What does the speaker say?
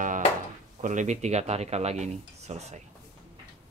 Kurang lebih 3 tarikan lagi ini selesai.